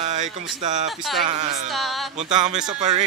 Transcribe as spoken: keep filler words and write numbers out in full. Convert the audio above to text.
Hi, kamusta? Pistahan. Hi, kamusta? Punta kami sa parade.